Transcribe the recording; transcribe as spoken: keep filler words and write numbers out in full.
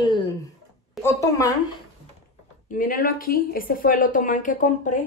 El otomán. Mírenlo aquí, este fue el otomán que compré.